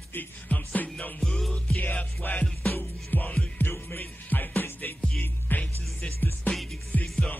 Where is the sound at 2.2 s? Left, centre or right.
Left.